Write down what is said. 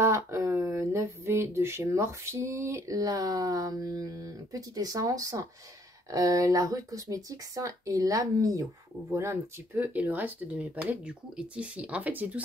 La 9V de chez Morphe, la Petite Essence, la Rude Cosmetics et la Mio. Voilà un petit peu. Et le reste de mes palettes, du coup, est ici. En fait, c'est tout.